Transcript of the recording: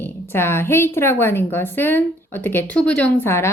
자, hate라고 하는 것은 어떻게 to부정사랑.